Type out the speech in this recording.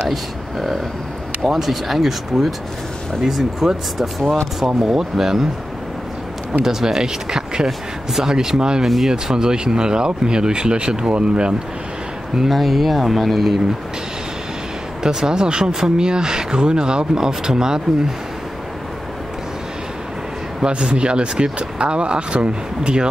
Gleich ordentlich eingesprüht, weil die sind kurz davor vorm Rot werden. Und das wäre echt kacke, sage ich mal, wenn die jetzt von solchen Raupen hier durchlöchert worden wären. Naja, meine Lieben. Das war's auch schon von mir. Grüne Raupen auf Tomaten. Was es nicht alles gibt. Aber Achtung, die